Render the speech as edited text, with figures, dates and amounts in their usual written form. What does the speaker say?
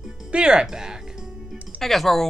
Be right back. I guess while we're